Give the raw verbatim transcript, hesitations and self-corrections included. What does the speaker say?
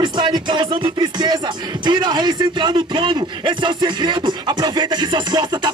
Freestyle causando tristeza. Vira rei, sentar no trono, esse é o segredo. Aproveita que suas costas tá.